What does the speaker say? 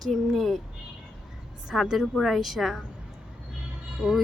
কেমনে ছাদের উপর আইসা ওই।